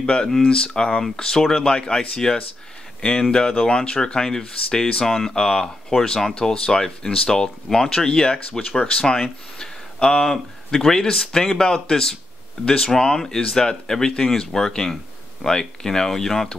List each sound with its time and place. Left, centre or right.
0.0 s speech: left
9.0 s speech: centre